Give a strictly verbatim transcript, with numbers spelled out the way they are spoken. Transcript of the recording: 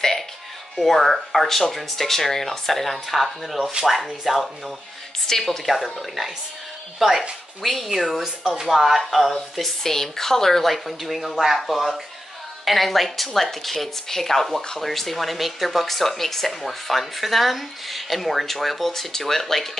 Thick, or our children's dictionary, and I'll set it on top and then it'll flatten these out and they'll staple together really nice. But we use a lot of the same color, like when doing a Lapbook, and I like to let the kids pick out what colors they want to make their book, so it makes it more fun for them and more enjoyable to do it. Like